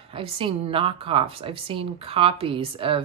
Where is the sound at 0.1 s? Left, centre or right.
Centre.